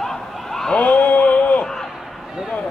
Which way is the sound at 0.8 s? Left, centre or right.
Left.